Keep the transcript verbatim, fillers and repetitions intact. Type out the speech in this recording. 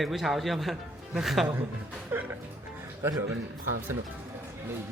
เมื่อเช้าเชื่อไหมนักข่าว ก็ถือว่าเป็นความสนุกในอีก